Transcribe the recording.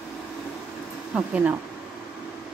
Okay, now.